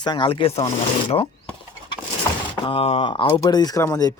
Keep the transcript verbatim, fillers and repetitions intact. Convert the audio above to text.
ఖచ్చితంగా అలికేస్తాం అనమాట ఇంట్లో. ఆవు పేడ తీసుకురామని చెప్పి.